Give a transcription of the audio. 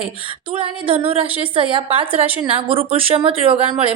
तूळ आणि धनु राशीसह या 5 राशींना गुरुपुष्यमृत योगामुळे.